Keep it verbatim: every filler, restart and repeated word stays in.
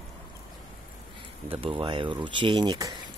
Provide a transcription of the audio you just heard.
Добываю ручейник.